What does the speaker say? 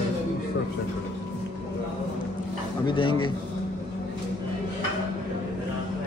सब चेक करो, अभी देंगे।